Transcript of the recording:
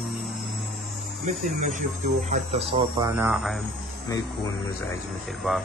مثل ما شفتوا حتى صوته ناعم، ما يكون مزعج مثل باقي.